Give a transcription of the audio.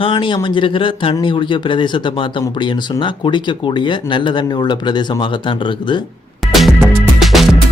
காணி அமைஞ்சிருக்கிற தண்ணி குடிக்கிற பிரதேசத்தை பார்த்தோம் அப்படின்னு சொன்னால் குடிக்கக்கூடிய நல்ல தண்ணி உள்ள பிரதேசமாகத்தான் இருக்குது.